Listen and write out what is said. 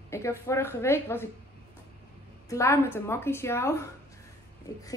Vorige week was ik klaar met de makkiesjaal. Ik ging